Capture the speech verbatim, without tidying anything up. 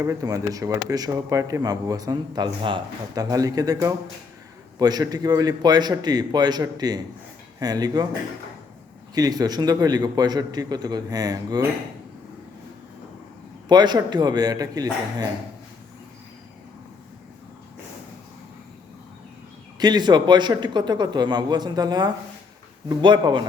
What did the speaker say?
তোমাদের সবার প্রিয় সহপাঠী মাহবুব হাসান তালহা। তালহা লিখে দেখাও পঁয়ষট্টি কীভাবে লিখ, পঁয়ষট্টি, পঁয়ষট্টি, হ্যাঁ লিখো। কি লিখছো? সুন্দর করে লিখো। পঁয়ষট্টি কত কত? হ্যাঁ গুড, পঁয়ষট্টি হবে। এটা কি লিখো? হ্যাঁ কি লিখছো? পঁয়ষট্টি কত কত? মাহবুব হাসান তালহা, ভয় পাবো না।